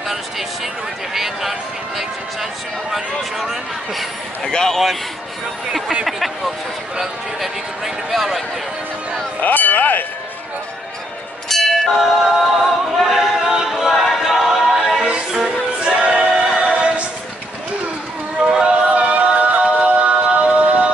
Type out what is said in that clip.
Gotta stay seated with your hands, arms, feet, legs inside. Supervise your children. I got one. Feel free to wave to the folks as you go down the street, and you can ring the bell right there. All right.